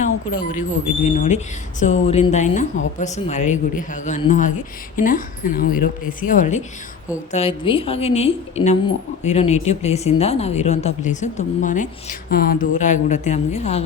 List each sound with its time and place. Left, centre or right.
0.0 s speech: left